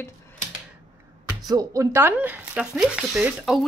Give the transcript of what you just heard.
So, und dann das nächste Bild. Oh,